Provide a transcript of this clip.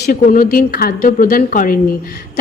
কোনো দিন খাদ্য প্রদান করেননি।